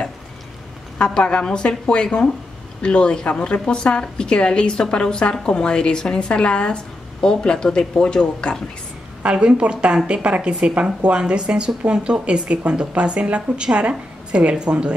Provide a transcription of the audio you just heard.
Apagamos el fuego, lo dejamos reposar y queda listo para usar como aderezo en ensaladas o platos de pollo o carnes. Algo importante para que sepan cuándo está en su punto es que cuando pasen la cuchara se ve el fondo de